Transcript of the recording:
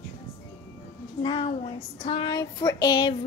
Now it's time for every.